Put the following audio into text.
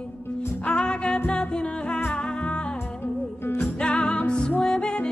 I got nothing to hide. Now I'm swimming.